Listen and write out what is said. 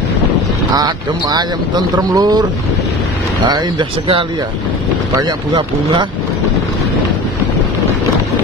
Adem ayem tentrem lur. Nah, indah sekali ya. Banyak bunga-bunga.